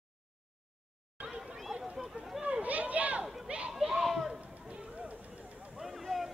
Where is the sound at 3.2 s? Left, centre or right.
Centre.